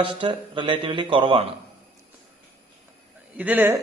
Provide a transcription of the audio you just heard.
Relatively കുറവാണ്. ഇതില്.